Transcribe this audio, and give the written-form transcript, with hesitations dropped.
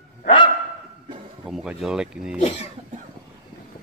Muka-muka jelek ini.